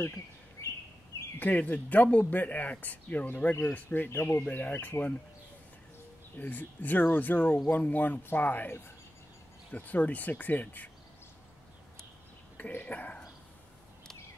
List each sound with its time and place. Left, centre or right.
0.0 s bird: left
1.4 s speech: left
4.5 s speech: left
6.3 s speech: left
12.5 s speech: left